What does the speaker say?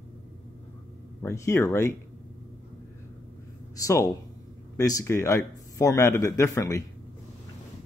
Right here, right? So basically I formatted it differently.